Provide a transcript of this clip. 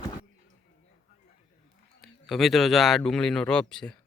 તો મિત્રો, જો આ ડુંગળીનો રોપ છે.